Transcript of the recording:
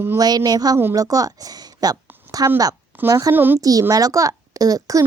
ไว้ในผ้าห่มแล้วก็ แบบทำแบบเหมือนขนมจีบมาแล้วก็ขึ้น